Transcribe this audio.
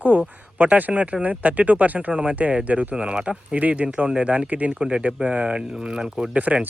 Potassium nitrate అనేది 32% ఉండడం అయితే జరుగుతుంది అనమాట. ఇది దీంట్లో ఉండే దానికి దీనికి ఉండే మనకు డిఫరెన్స్.